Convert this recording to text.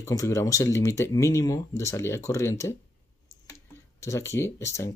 Configuramos el límite mínimo de salida de corriente. Entonces aquí está en